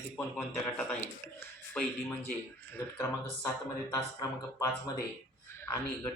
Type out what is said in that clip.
ती कोणकोणत्या गटात आहेत? पहिली म्हणजे गट क्रमांक 7मध्ये, तास क्रमांक 5मध्ये आणि गट.